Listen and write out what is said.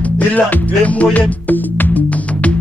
Ilande emoyeni.